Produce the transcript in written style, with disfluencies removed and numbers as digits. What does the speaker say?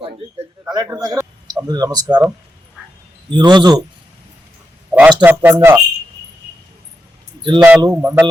అందరికీ నమస్కారం. ఈరోజు రాష్ట్ర వ్యాప్తంగా జిల్లాలు, మండల.